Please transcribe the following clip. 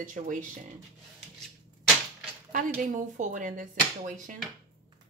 Situation. How did they move forward in this situation?